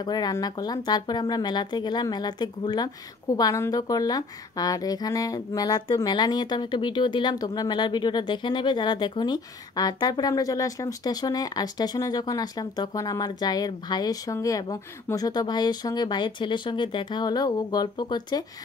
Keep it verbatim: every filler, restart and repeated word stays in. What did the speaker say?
করে রান্না করলাম। তারপরে আমরা মেলাতে গেলাম, মেলাতে ঘুরলাম, খুব আনন্দ করলাম। আর এখানে মেলাতে মেলা নিয়ে তো আমি একটা ভিডিও দিলাম, তোমরা মেলার ভিডিওটা দেখে নেবে যারা দেখোনি। আর তারপরে আমরা চলে আসলাম স্টেশনে। আর স্টেশনে যখন আসলাম তখন আমার জায়ের ভাইয়ের সঙ্গে এবং মশতো ভাইয়ের সঙ্গে, ভাইয়ের ছেলের সঙ্গে দেখা হলো। ও গল্প করছে।